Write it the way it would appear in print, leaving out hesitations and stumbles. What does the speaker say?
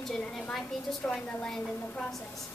And it might be destroying the land in the process.